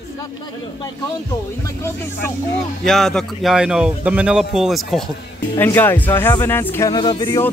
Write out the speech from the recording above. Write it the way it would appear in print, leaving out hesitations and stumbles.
It's not like in my condo. In my condo it's so cold. Yeah, I know. The Manila pool is cold. And guys, I have an Ants Canada video.